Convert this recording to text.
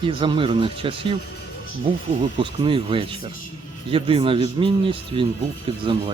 І за мирних часів був випускний вечір. Єдина відмінність – він був під землею.